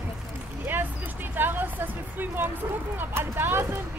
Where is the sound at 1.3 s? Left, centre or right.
Right.